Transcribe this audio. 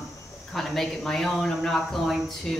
Kind of make it my own. I'm not going to